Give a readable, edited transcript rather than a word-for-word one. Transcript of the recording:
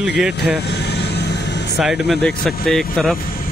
Gate है side में देख सकते हैं एक तरफ।